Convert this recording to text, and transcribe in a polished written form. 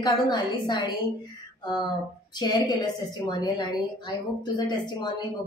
काढून आलीस आणि शेअर केलंस टेस्टिमॉनियल आणि I hope तुझं टेस्टिमॉनियल.